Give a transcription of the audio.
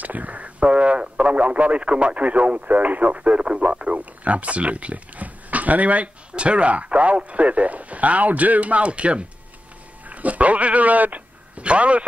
But I'm glad he's come back to his hometown. He's not stayed up in Blackpool. Absolutely. Anyway, ta-ra. South City. How do, Malcolm? Roses are red, violets.